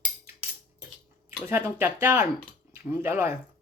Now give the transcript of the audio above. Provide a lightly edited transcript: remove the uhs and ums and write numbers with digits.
รสชาติต้องจัดจ้านถึงจะอร่อย